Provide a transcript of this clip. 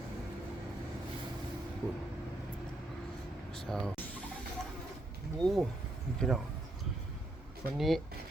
สาว โอ้ พี่น้อง วันนี้